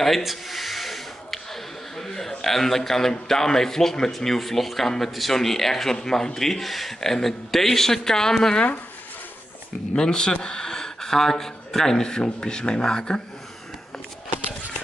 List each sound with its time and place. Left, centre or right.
0.2 s a sound: centre
4.1 s a man's voice: centre
5.9 s a man's voice: left
9.9 s speech: left